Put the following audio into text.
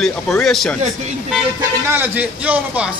Operations. Yeah, to integrate technology. Yo, my boss.